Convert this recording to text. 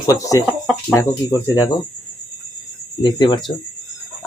করছে, দেখো কি করছে, দেখো, দেখতে পাচ্ছ।